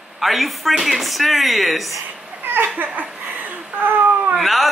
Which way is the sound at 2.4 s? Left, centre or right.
Right.